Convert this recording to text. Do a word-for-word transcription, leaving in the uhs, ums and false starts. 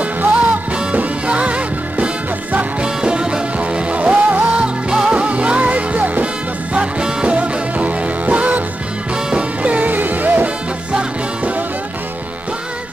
All right, the suck it to me. Oh, all right, the suck it to me. Once, baby, the suck it to me. Twice.